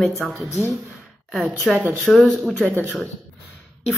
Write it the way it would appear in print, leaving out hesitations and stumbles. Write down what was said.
Médecin te dit tu as telle chose ou tu as telle chose. Il